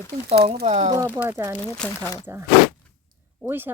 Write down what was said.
ผึ้งตองหรือเปล่า บ่บ่จ้านี่เห็ดเผิ้งขาวจ้า อุ้ย